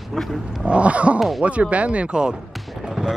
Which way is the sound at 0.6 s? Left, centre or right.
Right.